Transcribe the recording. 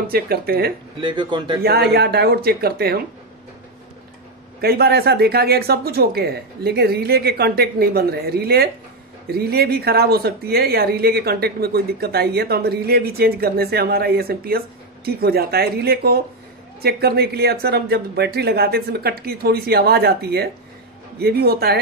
हम चेक करते हैं रिले के कॉन्टैक्ट या डायोड चेक करते हैं हम। कई बार ऐसा देखा गया कि सब कुछ ओके है लेकिन रिले के कांटेक्ट नहीं बन रहे हैं। रिले भी खराब हो सकती है या रिले के कांटेक्ट में कोई दिक्कत आई है तो हम रिले भी चेंज करने से हमारा SMPS ठीक हो जाता है। रिले को चेक करने के लिए अक्सर हम जब बैटरी लगाते हैं तो इसमें कट की थोड़ी सी आवाज़ आती है, ये भी होता है।